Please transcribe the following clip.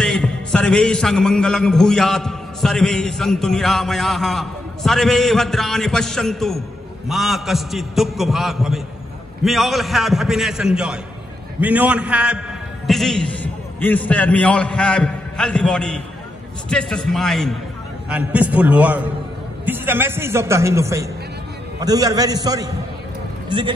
Sarveshang mangalang bhuyat, sarve santu niramayaha, sarve bhadrani pashyantu, ma kaschid dukkha bhag bhavet. May all have happiness and joy. May no one have disease. Instead, may all have healthy body, stressless mind, and peaceful world. This is the message of the Hindu faith. But we are very sorry.